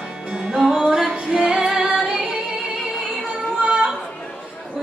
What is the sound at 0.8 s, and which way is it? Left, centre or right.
Music, right.